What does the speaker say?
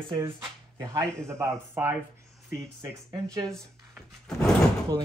The height is about 5 feet 6 inches. Pulling.